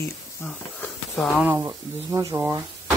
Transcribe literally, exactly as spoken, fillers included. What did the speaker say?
So I don't know what, this is my drawer.